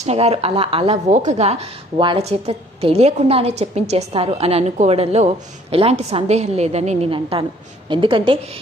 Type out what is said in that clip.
గారు అలా అలవోకగా వాళ్ళ చేత తెలియకుండానే చెప్పించేస్తారు అని అనుకోవడంలో ఎలాంటి సందేహం లేదని నేను అంటాను. ఎందుకంటే